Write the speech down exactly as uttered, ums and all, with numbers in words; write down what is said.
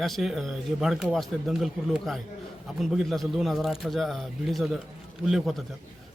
असे अ, जे भडकाऊ असतात, दंगलखोर लोक आहेत, आपण बघितलं असेल दोन हजार अठराच्या भिडेचा द- उल्लेख होता त्यात.